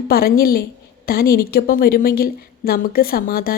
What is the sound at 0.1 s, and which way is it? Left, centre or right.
A woman's voice, left.